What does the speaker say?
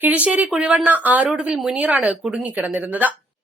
Kizhissery കുഴിവണ്ണ ആരോടുവിൽ മുനീറാണ് കുടുങ്ങിക്കിടന്നിരുന്നത്.